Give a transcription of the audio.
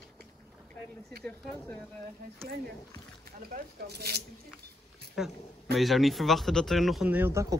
Hij ziet er groter, hij is kleiner aan de buitenkant dan dat je hem ziet. Ja. Maar je zou niet verwachten dat er nog een heel dak op.